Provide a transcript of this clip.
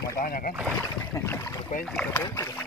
Matanya kan? Berpancing.